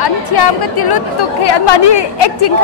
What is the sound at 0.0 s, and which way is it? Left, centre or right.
A woman's voice, left.